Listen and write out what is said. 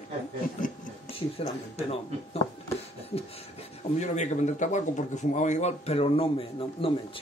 Sinceramente, non. O mellor había que vender tabaco porque fumaban igual, pero non me enche.